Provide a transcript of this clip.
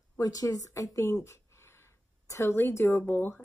Which is, I think, totally doable.